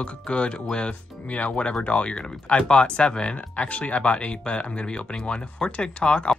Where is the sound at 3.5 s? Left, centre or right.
Left.